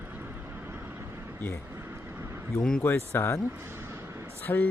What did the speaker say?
예, 용궐산.